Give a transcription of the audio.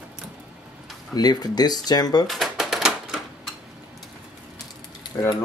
Lift this chamber. There are